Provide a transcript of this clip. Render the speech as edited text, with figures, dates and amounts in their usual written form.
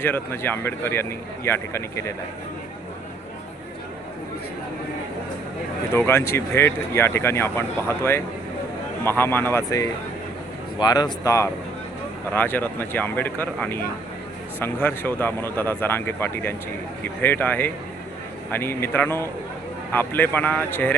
राजरत्नजी आंबेडकर यांनी या ठिकाणी केलेलं आहे. ही दोघांची भेट या ठिकाणी आपण पाहतोय. महामानवाचे वारसदार राजरत्नजी आंबेडकर आणि संघर्षयोद्धा मनोजदादा जरांगे पाटील यांची ही भेट आहे. आणि मित्रांनो, आपलेपणा चेहऱ्या.